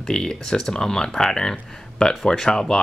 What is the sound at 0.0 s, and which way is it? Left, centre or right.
Speech, centre.